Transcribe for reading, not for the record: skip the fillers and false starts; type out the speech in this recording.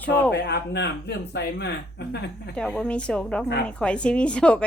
โชค ไปอาบน้ำเริ่มใส่มา เจ้าบ่มีโชคดอกมื้อนี้ข่อยสิมีโชค